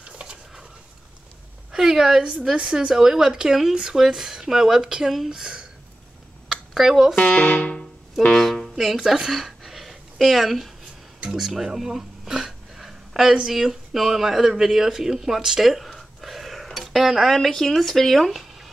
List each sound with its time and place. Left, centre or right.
0.0 s a sound: right
1.7 s a woman's voice: centre
6.5 s a sound: centre
7.2 s speech: left
8.4 s music: centre
8.7 s speech: centre